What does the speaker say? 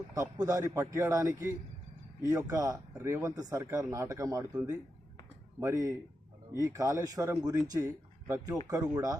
తప్పుదారి పట్టేయడానికి ఈ యొక్క రేవంత్ సర్కార్ నాటకం ఆడుతుంది. మరి ఈ కాళేశ్వరం గురించి ప్రతి ఒక్కరు కూడా.